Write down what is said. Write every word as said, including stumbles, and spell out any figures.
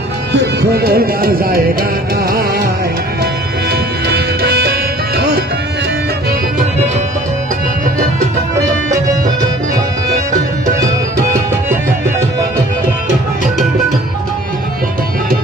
দুঃখ বলবার জায়গা নাই।